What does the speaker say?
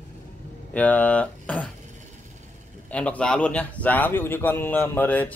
Thì em đọc giá luôn nhé. Giá ví dụ như con MD.